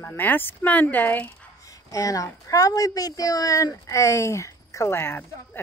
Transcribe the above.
My Mask Monday, and I'll probably be doing a collab.